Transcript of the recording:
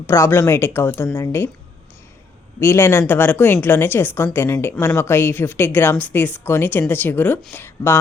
Problematic అవుతుందండి. వీలైనంత వరకు ఇంట్లోనే చేసుకొని తినండి. మనం ఒక ఈ 50 గ్రామ్స్ తీసుకొని చింత చిగురు బాగా.